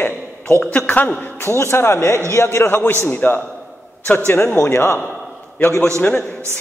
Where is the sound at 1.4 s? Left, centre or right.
Left.